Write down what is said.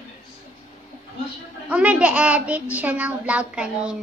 Umede-edit siya ng vlog kanina.